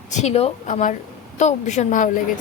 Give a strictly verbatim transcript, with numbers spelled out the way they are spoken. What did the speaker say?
ছিল, আমার তো ভীষণ ভালো লেগেছে।